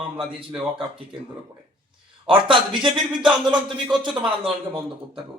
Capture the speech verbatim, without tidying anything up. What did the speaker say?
মামলা দিয়েছিল ওয়াকাফকে কেন্দ্র করে। অর্থাৎ বিজেপির বিরুদ্ধে আন্দোলন তুমি করছো, তোমার আন্দোলনকে বন্ধ করতে হবে।